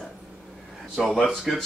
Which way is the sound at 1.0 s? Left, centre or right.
Centre.